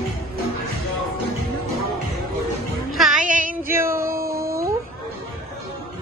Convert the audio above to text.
Hi, Angel.